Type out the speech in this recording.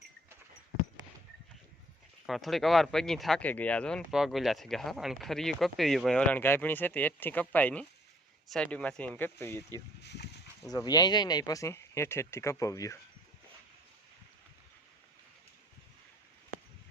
પણ થોડીક અવાર પગી થાકે ગયા જો ને, પગ ઓલા થઈ ગયા. હા, અને ખરીયું કપાવ્યું ભાઈ, ઓલાની ગાભણી છે તે હેઠથી કપાય નહીં, સાઈડમાંથી એને કપાવ્યું હતું. જો વ્યાઈ જાય ને એ પછી હેઠ હેઠથી કપાવ્યું.